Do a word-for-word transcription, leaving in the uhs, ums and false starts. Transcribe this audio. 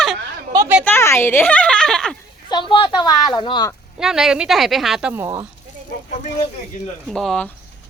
บ่เป็นตาไห้เด้ สมพ่อตะวาเหรอเนาะยามไหนก็มีแต่ให้ไปหาตาหมอ บ่มีเงินกินเลย บ่